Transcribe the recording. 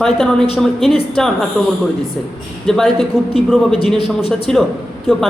শয়তান অনেক সময় ইনস্ট্যান্ট আক্রমণ করে দিচ্ছে, যে বাড়িতে খুব তীব্রভাবে জিনের সমস্যা ছিল, কেউ।